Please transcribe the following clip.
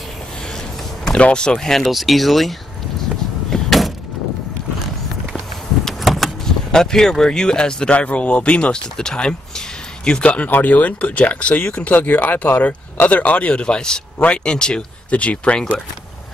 It also handles easily. Up here, where you as the driver will be most of the time, you've got an audio input jack, so you can plug your iPod or other audio device right into the Jeep Wrangler.